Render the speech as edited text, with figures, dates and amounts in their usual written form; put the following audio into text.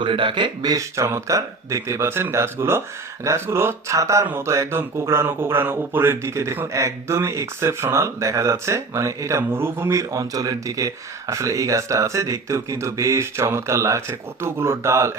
করে ডাকে। বেশ চমৎকার দেখতে পাচ্ছেন গাছগুলো। গাছগুলো ছাতার মতো একদম কোকড়ানো কোকড়ানো উপরের দিকে দেখুন, একদমই এক্সেপশনাল দেখা যাচ্ছে। মানে এটা মরুভূমির অঞ্চলের দিকে আসলে এই গাছটা আছে, দেখতেও কিন্তু বেশ চমৎকার লাগছে। কতগুলো ডাল।